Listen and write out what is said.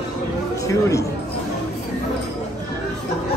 きゅうり。